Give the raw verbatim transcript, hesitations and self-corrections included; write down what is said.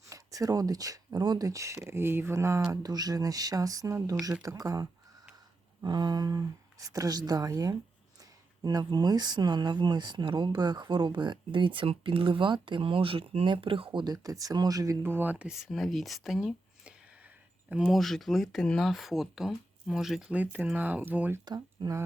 Це родич, родич, і вона дуже нещасна, дуже така ем, страждає. І навмисно, навмисно робить хвороби. Дивіться, підливати можуть не приходити. Це може відбуватися на відстані, можуть лити на фото, можуть лити на вольта, на.